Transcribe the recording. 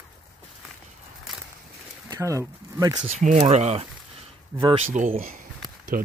Kind of makes us more versatile to